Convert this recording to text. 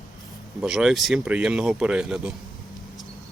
Бажаю всім приємного перегляду.